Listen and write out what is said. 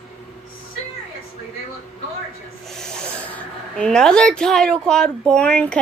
Seriously, they look gorgeous. Another title called Born.